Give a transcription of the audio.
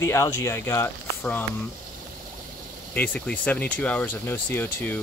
The algae I got from basically 72 hours of no CO2,